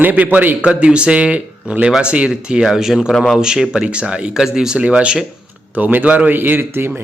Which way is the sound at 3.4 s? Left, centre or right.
Centre.